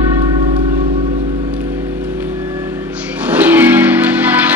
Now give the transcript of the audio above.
(no speech)